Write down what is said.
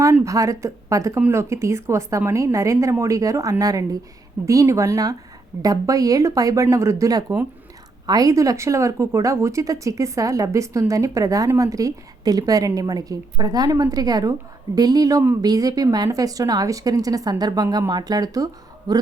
భారత్ పథకంలోకి తీసుకువస్తామని నరేంద్ర మోడీ గారు అన్నారండి. దీనివలన 70 ఏళ్లు పైబడిన వృద్ధులకు 5 లక్షల వరకు కూడా ఉచిత చికిత్స లభిస్తుందని ప్రధానమంత్రి తెలిపారండి. మనకి ప్రధానమంత్రి గారు ఢిల్లీలో బీజేపీ మేనిఫెస్టోను ఆవిష్కరించిన సందర్భంగా మాట్లాడుతూ.